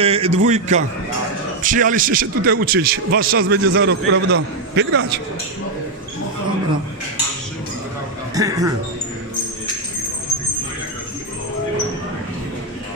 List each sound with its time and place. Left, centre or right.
0.0 s a man's voice: centre; by 5.0 s right
8.4 s a man's voice: centre